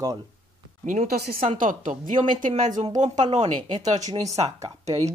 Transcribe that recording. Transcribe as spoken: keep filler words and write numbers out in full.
Gol. Minuto sessantotto, Vio mette in mezzo un buon pallone e Trocino insacca per il